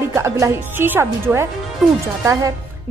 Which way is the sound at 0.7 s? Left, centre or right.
Right.